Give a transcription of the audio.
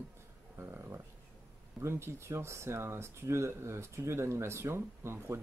Voilà. Bloom Pictures, c'est un studio d'animation. On produit